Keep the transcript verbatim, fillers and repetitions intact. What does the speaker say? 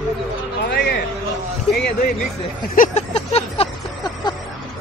ये दो मिक्स है।